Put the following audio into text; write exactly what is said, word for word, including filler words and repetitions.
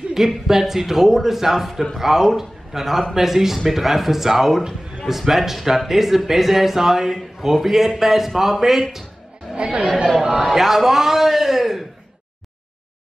Gibt mer Zitronesaft de Braut, dann hat mer sich's mit rer versaut. Es werd stattdesse besser sei, probiert mer's mal mit. Jawohl!